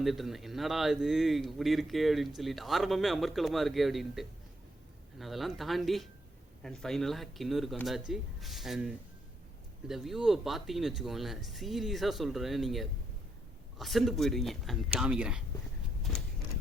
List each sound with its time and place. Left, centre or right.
0.0 s a man's voice: centre